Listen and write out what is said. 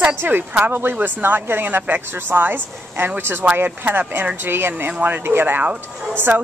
That too, he probably was not getting enough exercise, and which is why he had pent-up energy and wanted to get out. So.